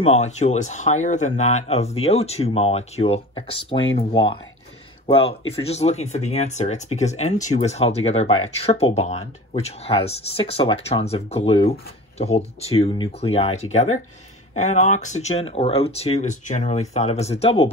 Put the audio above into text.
Molecule is higher than that of the O2 molecule. Explain why. Well, if you're just looking for the answer, it's because N2 is held together by a triple bond, which has 6 electrons of glue to hold the two nuclei together. And oxygen, or O2, is generally thought of as a double